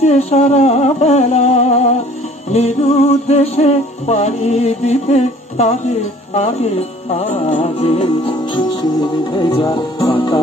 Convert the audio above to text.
সারা বেলা, নিরুদ্দেশে পাড়ি দিতে তাদের আগে আগে শিশির ভেজা পাতা।